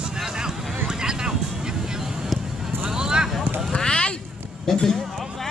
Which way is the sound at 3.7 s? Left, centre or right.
Left.